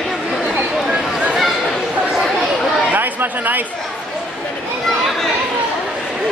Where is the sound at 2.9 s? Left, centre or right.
Right.